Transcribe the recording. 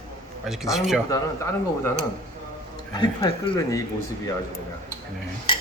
맛있게 드십시오. 다른 거보다는 팔팔 끓는 이 모습이 아주 그냥. 네.